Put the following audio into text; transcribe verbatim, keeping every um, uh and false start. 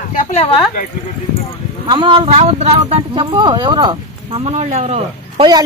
చెప్పలేవా? నమ్మని వాళ్ళు రావద్దు రావద్దు అంటే చెప్పు. ఎవరు నమ్మనోళ్ళు ఎవరు? పోయి.